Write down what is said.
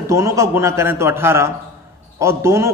दोनों का गुना करें तो 18 और दोनों।